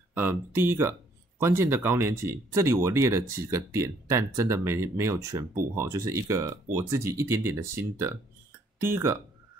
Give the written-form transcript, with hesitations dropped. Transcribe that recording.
第一个关键的高年级，这里我列了几个点，但真的没有全部哈，就是一个我自己一点点的心得。第一个。